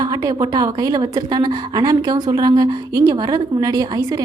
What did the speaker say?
ஆட்டையை போட்டு அவள் கையில் வச்சிருந்தான்னு அனாமிகாவும் சொல்கிறாங்க. இங்கே வர்றதுக்கு முன்னாடியே ஐஸ்வர்யா.